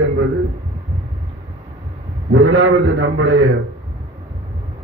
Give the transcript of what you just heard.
என்பது முதலாவது நம்முடைய.